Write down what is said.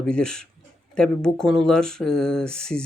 Tabi bu konular siz.